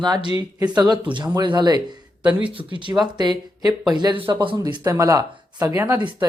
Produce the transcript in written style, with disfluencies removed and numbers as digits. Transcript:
आजी, हे सगळं तुझ्यामुळे झालंय. तन्वी चुकीची वागते हे पहिल्या दिवसापासून दिसतंय मला, सगळ्यांना दिसतंय.